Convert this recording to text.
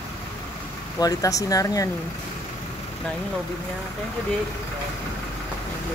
Kualitas sinarnya nih. Nah, ini low beamnya. Thank you, Dik.